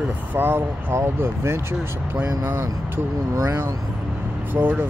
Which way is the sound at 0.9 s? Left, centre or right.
Right.